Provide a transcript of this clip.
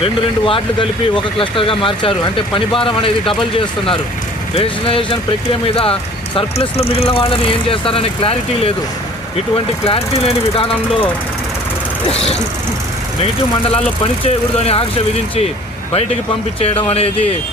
రెండు రెండు వార్డులు కలిపి ఒక క్లస్టర్గా మార్చారు. అంటే పని భారం అనేది డబల్ చేస్తున్నారు. రేషనలైజేషన్ ప్రక్రియ మీద సర్ప్లస్లో మిగిలిన వాళ్ళని ఏం చేస్తారనే క్లారిటీ లేదు. ఇటువంటి క్లారిటీ లేని విధానంలో నెగిటివ్ మండలాల్లో పని చేయకూడదు అని ఆంక్ష విధించి బయటికి పంపించేయడం అనేది.